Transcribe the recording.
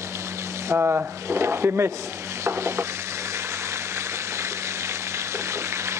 Timis.